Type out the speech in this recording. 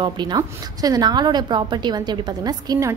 அப்படின்னா. ஸோ இந்த நாளோட ப்ராப்பர்ட்டி வந்து எப்படி பார்த்தீங்கன்னா ஸ்கின் வந்துட்டு.